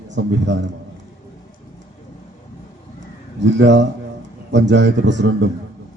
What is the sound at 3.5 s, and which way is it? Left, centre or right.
A man's voice, right.